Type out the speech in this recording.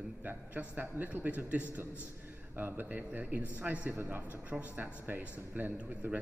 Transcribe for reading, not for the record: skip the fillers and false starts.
Just that little bit of distance, but they're incisive enough to cross that space and blend with the rest.